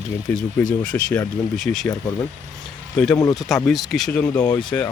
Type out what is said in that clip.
দিবেন, ফেসবুক পেজে অবশ্যই শেয়ার দিবেন, বেশি শেয়ার করবেন। তো এটা মূলত তাবিজ কিসের জন্য দেওয়া হয়েছে?